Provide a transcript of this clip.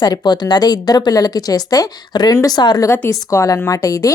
సరిపోతుంది. అదే ఇద్దరు పిల్లలకి చేస్తే 2 సార్లుగా తీసుకోవాలన్నమాట ఇది.